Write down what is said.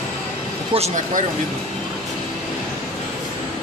Ухоженный аквариум видно.